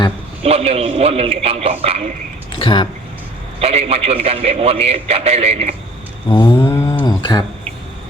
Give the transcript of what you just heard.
บ งวดหนึ่งจะทำสองครั้ง ครับ ถ้าเลขมาชนกันแบบงวดนี้จัดได้เลยเนี่ย อ๋อครับ